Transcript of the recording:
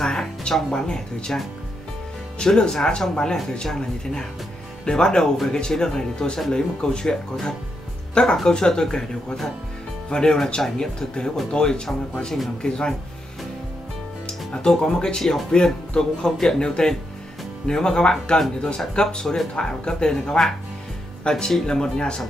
Giá trong bán lẻ thời trang. Chiến lược giá trong bán lẻ thời trang là như thế nào? Để bắt đầu về cái chiến lược này thì tôi sẽ lấy một câu chuyện có thật. Tất cả câu chuyện tôi kể đều có thật và đều là trải nghiệm thực tế của tôi trong cái quá trình làm kinh doanh. Tôi có một cái chị học viên, tôi cũng không tiện nêu tên. Nếu mà các bạn cần thì tôi sẽ cấp số điện thoại và cấp tên cho các bạn. Chị là một nhà sản